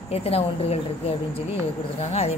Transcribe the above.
எத்தனை ஒன்றுகள் இருக்குது அப்படின்னு சொல்லி கொடுத்துருக்காங்க. அதே.